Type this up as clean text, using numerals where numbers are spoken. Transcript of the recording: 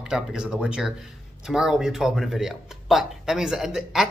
up because of The Witcher. Tomorrow will be a 12-minute video. But that means that at